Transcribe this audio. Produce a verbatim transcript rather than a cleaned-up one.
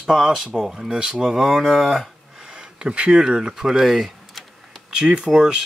Possible in this Levona computer to put a GeForce.